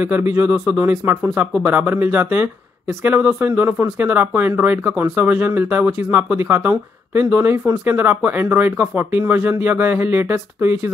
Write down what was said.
लेकर भी जो दोस्तों दोनों स्मार्टफोन्स आपको बराबर मिल जाते हैं। इसके अलावा दोस्तों इन दोनों फोन्स के अंदर आपको एंड्रॉइड का कौन सा वर्जन मिलता है वो चीज़ मैं आपको दिखाता हूँ। तो इन दोनों ही फोन्स के अंदर आपको एंड्रॉइड का 14 वर्जन दिया गया है लेटेस्ट। तो ये चीज़।